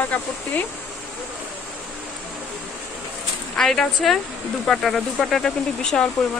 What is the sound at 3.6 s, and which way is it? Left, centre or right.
A woman's voice, centre.